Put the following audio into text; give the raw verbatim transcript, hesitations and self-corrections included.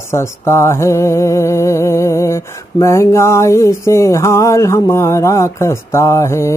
सस्ता है, महंगाई से हाल हमारा खस्ता है।